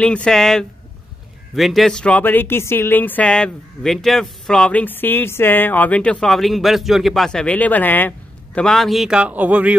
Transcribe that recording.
है, winter strawberry की seedlings है, winter flowering seeds हैं और winter flowering bulbs जो उनके पास अवेलेबल हैं, तमाम ही का ओवरव्यू।